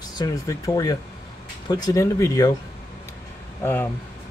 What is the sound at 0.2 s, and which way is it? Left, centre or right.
Speech, centre.